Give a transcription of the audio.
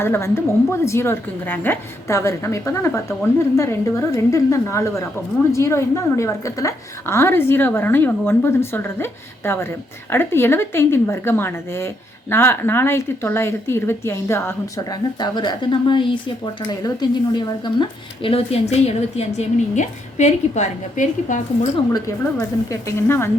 அதில் வந்து 9 0 இருக்குங்கிறாங்க. தவறு. நம்ம இப்போ தான் பார்த்தோம், 1 இருந்தால் 2 வரும், 2 இருந்தால் 4 வரும். அப்போ 3 0 இருந்தால் அதனுடைய வர்க்கத்தில் 6 0 வரணும். இவங்க 9ன்னு சொல்கிறது தவறு. அடுத்து 75இன் வர்க்கமானது 4925 ஆகும்னு சொல்கிறாங்க. தவறு. அது நம்ம ஈஸியாக போட்டலாம். 75இனுடைய வர்க்கம்னா 75 75 நீங்கள் பெருக்கி பாருங்கள். பெருக்கி பார்க்கும்பொழுது உங்களுக்கு எவ்வளோ வருதுன்னு கேட்டிங்கன்னா வந்து